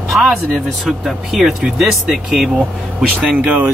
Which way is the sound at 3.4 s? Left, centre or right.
Right.